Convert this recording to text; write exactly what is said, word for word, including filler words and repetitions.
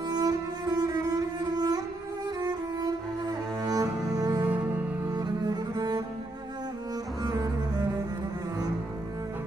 (no speech)